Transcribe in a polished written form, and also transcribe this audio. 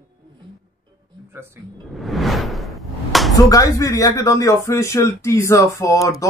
Interesting. So guys, we reacted on the official teaser for